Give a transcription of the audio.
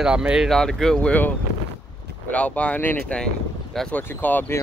I made it out of Goodwill without buying anything. That's what you call being